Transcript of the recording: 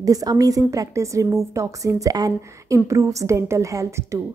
This amazing practice removes toxins and improves dental health too.